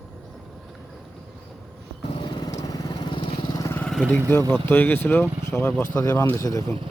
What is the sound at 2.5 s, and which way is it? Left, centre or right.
Lawn mower, left.